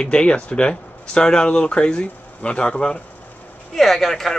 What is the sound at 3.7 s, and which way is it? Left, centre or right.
Speech, centre.